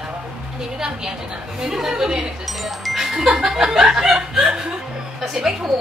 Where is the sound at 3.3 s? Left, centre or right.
Centre.